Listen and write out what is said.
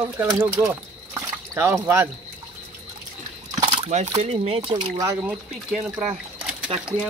Que ela jogou. Tá ovado. Mas felizmente o lago é muito pequeno pra tá criando.